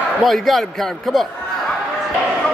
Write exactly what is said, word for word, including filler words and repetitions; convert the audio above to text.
Come on, you got him, Kyron. Come on.